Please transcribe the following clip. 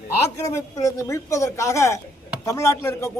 ஆக்கிரமிப்பிலிருந்து மீட்பதற்காக தமிழ்நாட்டில் இருக்கக்கூடிய.